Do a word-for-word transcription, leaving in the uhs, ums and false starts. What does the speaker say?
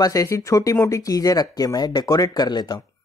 पास ऐसी छोटी मोटी चीजें रख के मैं डेकोरेट कर लेता हूँ।